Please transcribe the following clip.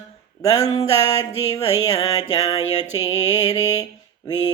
ગંગાજી વયા જાય છે રે.